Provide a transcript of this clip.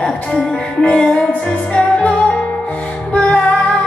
Twych nie odzyskasz go.